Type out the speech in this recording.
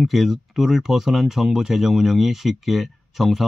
궤도를 벗어난 정부 재정 운영이 쉽게 정상.